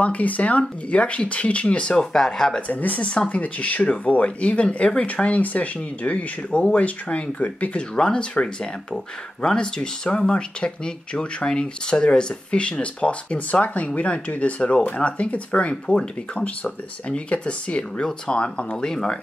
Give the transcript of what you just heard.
Clunky sound. You're actually teaching yourself bad habits, and this is something that you should avoid. Even every training session you do, you should always train good, because runners, for example, runners do so much technique, drill training, so they're as efficient as possible. In cycling, we don't do this at all, and I think it's very important to be conscious of this, and you get to see it in real time on the Lemo.